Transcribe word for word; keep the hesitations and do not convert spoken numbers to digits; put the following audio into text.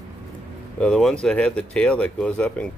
Now the ones that have the tail that goes up and